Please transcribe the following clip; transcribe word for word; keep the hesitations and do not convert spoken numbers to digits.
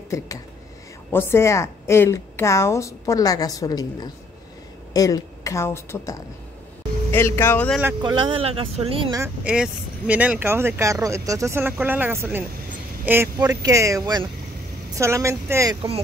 Eléctrica. O sea, el caos por la gasolina. El caos total. El caos de las colas de la gasolina es, miren el caos de carro, entonces estas son las colas de la gasolina. Es porque, bueno, solamente como